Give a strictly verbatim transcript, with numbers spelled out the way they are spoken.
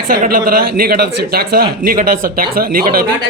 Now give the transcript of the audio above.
ಯಾರು ಕಟ್ಲತ್ತಾರ? ನೀ ಕಟ್ಟ ಟ್ಯಾಕ್ಸ, ನೀ ಕಟ್ಟ ಟ್ಯಾಕ್ಸ, ನೀ ಕಟ್ಟೈತಿ.